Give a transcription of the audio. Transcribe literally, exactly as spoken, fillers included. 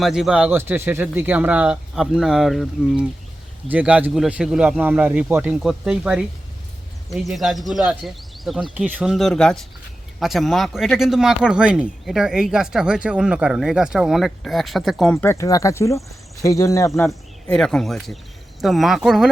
মাঝি বা আগস্টের শেষের দিকে আমরা আপনার যে গাছগুলো সেগুলো আপনার আমরা রিপোর্টিং করতেই পারি। এই যে গাছগুলো আছে তখন কি সুন্দর গাছ। আচ্ছা, মাকড়, এটা কিন্তু মাকড় হয়নি, এটা এই গাছটা হয়েছে অন্য কারণে। এই গাছটা অনেক একসাথে কম্প্যাক্ট রাখা ছিল, সেই জন্যে আপনার এরকম হয়েছে। তো মাকড় হলে।